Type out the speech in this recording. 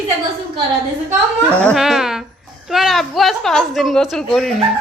গোসল করা দিয়েছে। হ্যাঁ, তোমার আব্বু আজ 5 দিন গোসল করিনি।